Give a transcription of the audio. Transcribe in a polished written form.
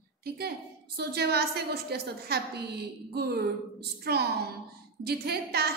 ठीक आहे. सो जेव्हा असे गोष्टी असतात, happy, good, strong, जिथे त्या.